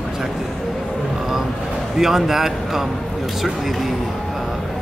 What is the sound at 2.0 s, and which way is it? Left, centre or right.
Speech, centre.